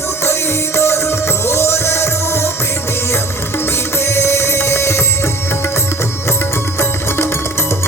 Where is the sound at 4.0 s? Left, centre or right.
Left.